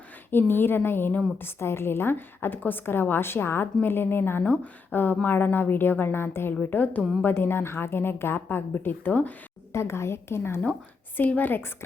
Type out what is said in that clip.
ಈ ನೀರನ್ನು ಏನೂ ಮುಟ್ಟಿಸ್ತಾ ಇರಲಿಲ್ಲ. ಅದಕ್ಕೋಸ್ಕರ ವಾಶಿ ಆದಮೇಲೆ ನಾನು ಮಾಡೋಣ ವೀಡಿಯೋಗಳನ್ನ ಅಂತ ಹೇಳಿಬಿಟ್ಟು ತುಂಬ ದಿನ ಹಾಗೇ ಗ್ಯಾಪ್ ಆಗಿಬಿಟ್ಟಿತ್ತು. ಸುಟ್ಟ ಗಾಯಕ್ಕೆ ನಾನು ಸಿಲ್ವರ್ ಎಕ್ಸ್.